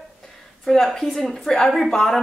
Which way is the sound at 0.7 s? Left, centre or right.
Centre.